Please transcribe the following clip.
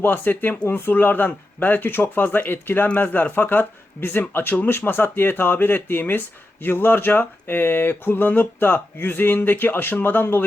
Bahsettiğim unsurlardan belki çok fazla etkilenmezler fakat bizim açılmış masat diye tabir ettiğimiz yıllarca kullanıp da yüzeyindeki aşınmadan dolayı